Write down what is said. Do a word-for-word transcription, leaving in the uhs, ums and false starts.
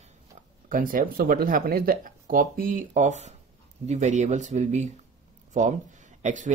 concept. So what will happen is the copy of the variables will be formed. X will